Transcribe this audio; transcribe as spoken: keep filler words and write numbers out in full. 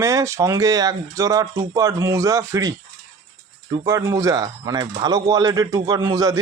সঙ্গে এক জোড়া টু পার্ট মোজা free. Two part মোজা মানে ভালো কোয়ালিটির টু পার্ট মোজা।